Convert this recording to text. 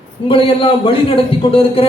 உங்களை எல்லாம் வழி நடத்தி கொண்டிருக்கிற.